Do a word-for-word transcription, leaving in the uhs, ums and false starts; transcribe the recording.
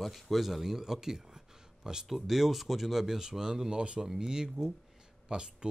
Olha que coisa linda. Aqui, pastor, Deus continue abençoando nosso amigo pastor.